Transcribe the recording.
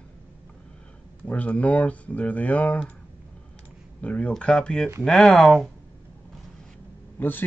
Where's the north? There they are. There we go. Copy it. Now, let's see.